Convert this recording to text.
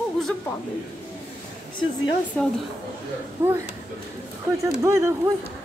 Уже падает. Сейчас я сяду. Ой, хоть одной ногой.